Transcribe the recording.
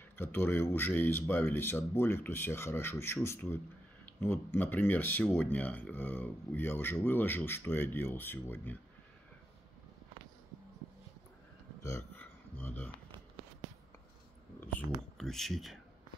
Которые уже избавились от боли, кто себя хорошо чувствует. Ну вот, например, сегодня я уже выложил, что я делал сегодня. Так, надо звук включить.